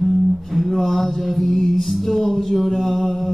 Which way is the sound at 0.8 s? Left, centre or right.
Centre.